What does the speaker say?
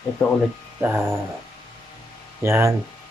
Ito ulit, yan.